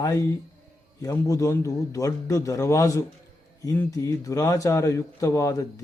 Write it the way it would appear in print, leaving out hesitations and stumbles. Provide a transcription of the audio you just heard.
ಬಾಯಿ ಎಂಬುದೊಂದು ದೊಡ್ಡ ದರವಾಜು. ಇಂತಿ ದುರಾಚಾರಯುಕ್ತವಾದ.